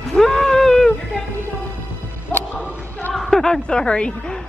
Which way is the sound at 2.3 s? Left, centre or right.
Left.